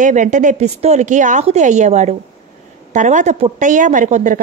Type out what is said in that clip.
వెంటనే పిస్తోలుకి ఆహుతి అయ్యేవాడు. తర్వాత పుట్టయ్య మరికొందరు.